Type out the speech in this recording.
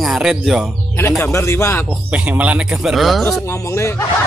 Ngarit yo. Enek gambar liwat. Oh, malah nek gambar liwat. Terus ngomongnya.